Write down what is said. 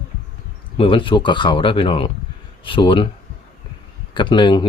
มื้อวันศุกร์กับเขาเด้อพี่น้อง0กับ1